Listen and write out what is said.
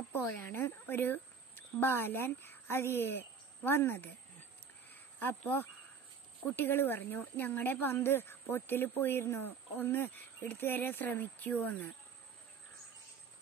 അപ്പോഴാണ് ഒരു ബാലൻ അതിയെ വന്നത്. അപ്പോൾ കുട്ടികൾ പറഞ്ഞു, ഞങ്ങളുടെ പന്ത് പൊത്തിൽ പോയിരുന്നു, ഒന്ന് എടുത്തു തരാൻ ശ്രമിക്കുമോന്ന്.